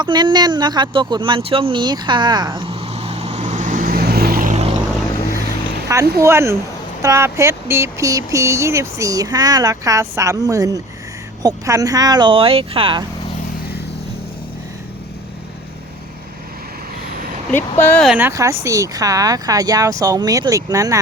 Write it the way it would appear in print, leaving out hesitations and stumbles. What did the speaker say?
แน่นๆนะคะ ตัวขุดมันช่วงนี้ค่ะ ผานพวนตราเพชร DPP 24 5 ราคา 36,500 ค่ะ ริปเปอร์นะคะ4ขาค่ะยาว 2 เมตรเหล็กหนา